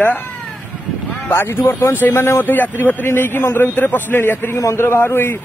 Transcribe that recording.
ଆଜିଠୁ ବର୍ତ୍ତମାନ ସେଇମାନେ ମଧ୍ୟ ଯାତ୍ରୀ ଫାତ୍ରୀ ନେଇକି ମନ୍ଦିର ଭିତରେ ପଶିଲେଣି। ଯାତ୍ରୀକି ମନ୍ଦିର ବାହାରୁ ଏଇ।